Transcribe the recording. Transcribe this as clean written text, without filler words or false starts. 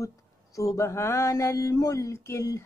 سبحان الملك.